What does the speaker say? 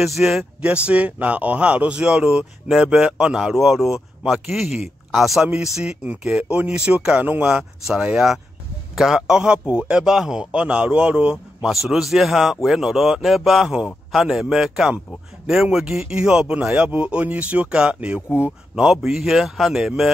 Jezie jesi na ọha arụzi ọrụ n'ebe ọ na-arụ ọrụ maka ihi asamisi nke onyeisi ụka anụnwa sara ya ka ọ hapụ ebe ahụ ọ na-arụ ọrụ ma sorozie ha wee nọrọ n'ebe ahụ ha na-eme kampụ na-enweghị ihe ọbụla ya bụ onyeisi ụka na-ekwu na ọ bụ ihe ha na-eme.